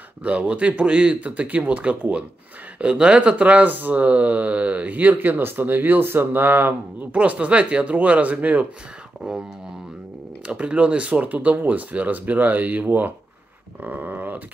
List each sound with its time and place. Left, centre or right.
0.2 s speech: right
7.1 s speech: right
10.4 s speech: right